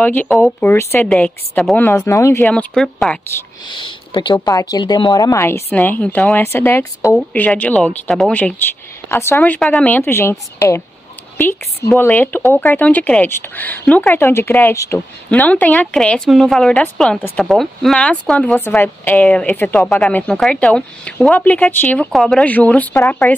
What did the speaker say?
Ou por Sedex, tá bom? Nós não enviamos por PAC, porque o PAC ele demora mais, né? Então é Sedex ou Jadlog, tá bom, gente? As formas de pagamento, gente, é Pix, boleto ou cartão de crédito. No cartão de crédito, não tem acréscimo no valor das plantas, tá bom? Mas quando você vai efetuar o pagamento no cartão, o aplicativo cobra juros para